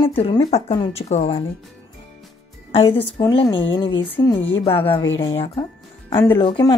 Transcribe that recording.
తురిమి పక్కన ఉంచుకోవాలి. 5 స్పూన్ల నెయ్యిని వేసి నెయ్యి బాగా వేడయ్యాక అందులోకి మనం